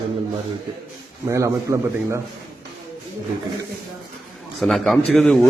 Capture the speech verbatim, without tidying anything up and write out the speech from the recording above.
மாதிரி இருக்கு. மேல அமைப்புலாம் பார்த்தீங்களா எப்படி இருக்கு? ஸோ நான் காமிச்சிக்கிறது.